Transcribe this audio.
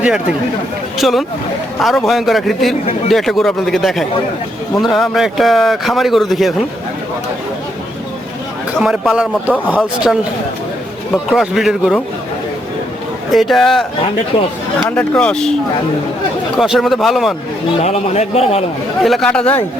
হাট থেকে। চলুন আরও ভয়ঙ্কর আকৃতির দু একটা গরু আপনাদেরকে দেখাই। বন্ধুরা, আমরা একটা খামারি গরু দেখি এখন। খামারে পালার মতো হলস্টান বা ক্রস ব্রিডের গরু। এটা 100 cross. 100 cross, ক্রসের মধ্যে ভালো মান। ভালো মান, একবারে ভালো মান। এগুলো কাটা যায়?